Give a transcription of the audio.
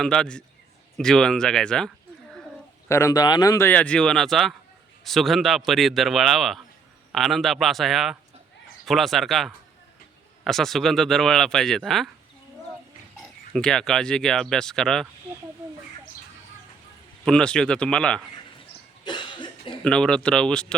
आनंदात जीवन जगायचा, कारण आनंद या जीवनाचा सुगंधा परी दरवळावा. आनंद आपला असा ह्या फुलासारखा असा सुगंध दरवळला पाहिजेत. हां, घ्या काळजी घ्या, अभ्यास करा. पुन्हा एकदा तुम्हाला नवरात्र उत्सव.